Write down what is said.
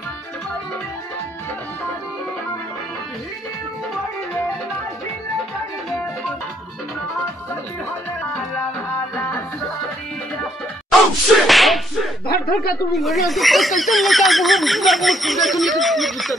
धर धर का तुम कैसे लड़का।